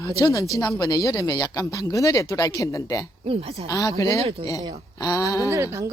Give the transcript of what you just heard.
저는 지난번에 여름에 약간 반그늘에 두라 했는데. 맞아요. 아, 그래요? 반그늘에 두세요. 아. 반그늘.